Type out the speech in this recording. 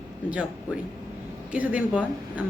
Job করি। কিছুদিন পর।